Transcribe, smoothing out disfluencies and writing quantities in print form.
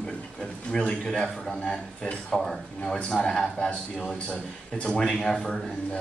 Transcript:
A really good effort on that fifth car. You know, it's not a half-assed deal. It's a winning effort, and.